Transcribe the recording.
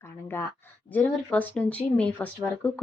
కారణంగా జనవరి 1 నుంచి మే 1 వరకు.